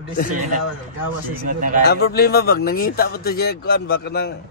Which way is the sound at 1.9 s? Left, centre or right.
Left.